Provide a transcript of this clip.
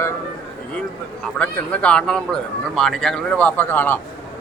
ഈ അവിടെ ചെന്ന് കാണണം. നമ്മൾ മാണിക്യങ്ങളുടെ വാപ്പ കാണാം.